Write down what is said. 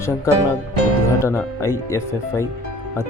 ಶಂಕರ್ನಾಗ್ ಉದ್ಘಾಟನಾ ಐಎಫ್ಎಫ್ಐ.